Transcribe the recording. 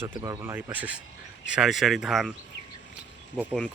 যেতে পারবো না। এই পাশে সারি সারি ধান বপন।